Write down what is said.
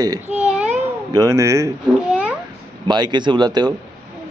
कौन है? भाई कैसे बुलाते हो?